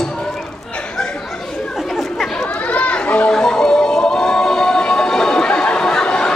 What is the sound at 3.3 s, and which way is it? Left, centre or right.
Music, centre.